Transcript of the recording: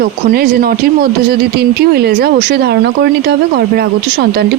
লক্ষণের যে 9টির মধ্যে যদি 3টি মিলে যায়, অবশ্যই ধারণা করে নিতে হবে গর্ভের আগত সন্তানটি।